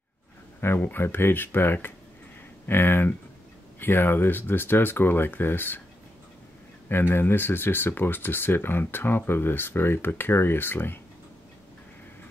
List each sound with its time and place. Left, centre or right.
0.7 s speech: left
6.9 s speech: left